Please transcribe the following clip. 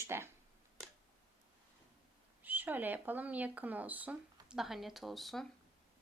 Şöyle yapalım, yakın olsun, daha net olsun.